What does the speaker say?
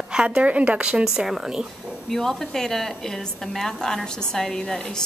Had their induction ceremony. Mu Alpha Theta is the math honor society that a